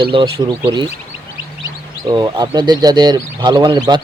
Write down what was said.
দেওয়া শুরু করি। তো আপনাদের যাদের ভালো মানের বাচ্চা।